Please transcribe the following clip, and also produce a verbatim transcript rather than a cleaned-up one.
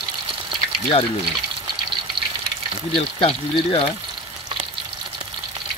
Biar dulu. Nanti dia lekas sendiri dia.